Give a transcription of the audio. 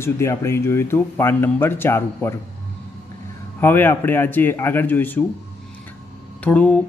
સુધી આપણે અહીં જોયું હતું પાન નંબર 4 ઉપર. હવે આપણે આજે આગળ જોઈશું થોડું.